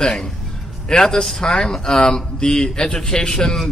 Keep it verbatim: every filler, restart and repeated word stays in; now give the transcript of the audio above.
Thing. And at this time, um, the education.